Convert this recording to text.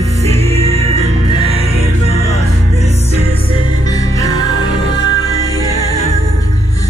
Fear and pain, but this isn't how I am.